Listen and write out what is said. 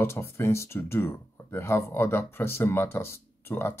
Lot of things to do. They have other pressing matters to attend.